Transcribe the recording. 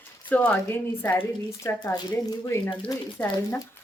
So again ಈ sari restock ಆಗಿದೆ. ನೀವು ಏನಾದರೂ ಈ ಸ್ಯಾರಿನ